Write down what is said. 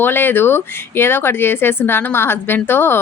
పోలేదు, ఏదో ఒకటి చేసేస్తున్నాను మా హస్బెండ్తో.